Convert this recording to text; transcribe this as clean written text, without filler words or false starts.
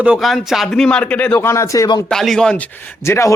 দোকান চাঁদনি মার্কেটে দোকান আছে এবং টালিগঞ্জ যেটা।